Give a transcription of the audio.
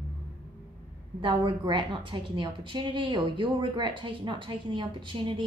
They'll regret not taking the opportunity, or you'll regret not taking the opportunity.